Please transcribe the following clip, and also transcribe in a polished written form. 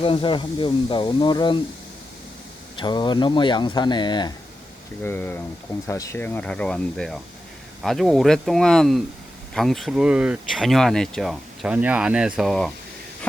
건설 한비입니다. 오늘은 저 너머 양산에 지금 공사 시행을 하러 왔는데요. 아주 오랫동안 방수를 전혀 안 했죠. 전혀 안 해서.